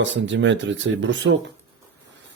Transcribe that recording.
Сантиметри цей брусок.